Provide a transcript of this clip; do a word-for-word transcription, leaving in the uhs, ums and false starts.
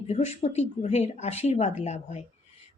বৃহস্পতি গ্রহের আশীর্বাদ লাভ হয়।